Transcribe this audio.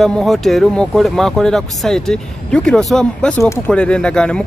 Mu hoteri, mwakolera ku site. Jjukira basobola okukolera endagaano.